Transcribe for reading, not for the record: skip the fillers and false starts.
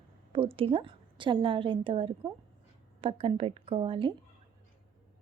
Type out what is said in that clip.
పూర్తిగా చల్లారేంత వరకు పక్కన పెట్టుకోవాలి.